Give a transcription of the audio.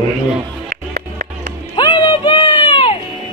Bueno.